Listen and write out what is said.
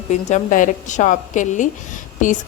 తెప్పించాం. Direct షాప్కి వెళ్ళి.